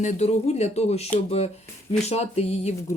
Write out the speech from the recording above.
Недорогу для того, щоб мішати її в ґрунт.